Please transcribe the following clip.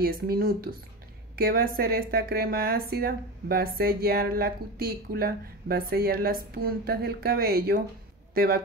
10 minutos. ¿Qué va a hacer esta crema ácida? Va a sellar la cutícula, va a sellar las puntas del cabello, te va a